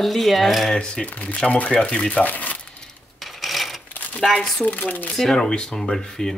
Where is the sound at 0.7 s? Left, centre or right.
Centre.